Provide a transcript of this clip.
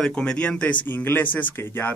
De comediantes ingleses que ya